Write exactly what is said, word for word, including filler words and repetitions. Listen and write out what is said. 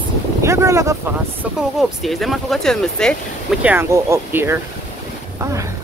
Your girl I go fast. So go go upstairs. Them I forgot tell me say I can't go up there. Ah.